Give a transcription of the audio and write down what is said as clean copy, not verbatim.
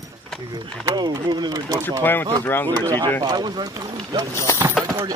Go, moving to the What's your plan with those rounds there, TJ?